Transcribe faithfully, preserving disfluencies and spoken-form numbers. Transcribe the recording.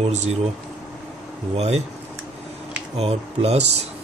Zero y और plus.